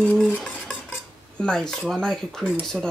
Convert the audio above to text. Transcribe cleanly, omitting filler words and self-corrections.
Light so I like cream so that.